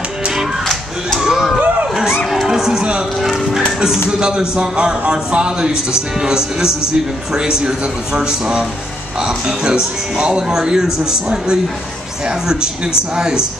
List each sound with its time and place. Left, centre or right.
1.2 s a sound: centre
2.0 s music: centre
3.2 s music: centre
4.2 s a man's voice: centre